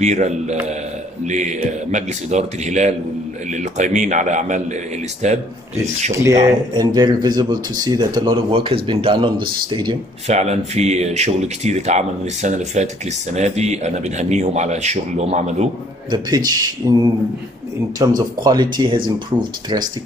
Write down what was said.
كبيرة لمجلس إدارة الهلال واللي قايمين على أعمال الاستاد. It's clear and very visible to see that a lot of work has been done on the stadium. فعلا في شغل كتير اتعمل من السنة اللي فاتت للسنة دي، أنا بنهنيهم على الشغل اللي هم عملوه. The pitch in terms of quality has improved drastically.